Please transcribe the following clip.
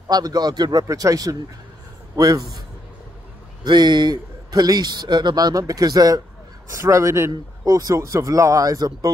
I haven't got a good reputation with the police at the moment because they're throwing in all sorts of lies and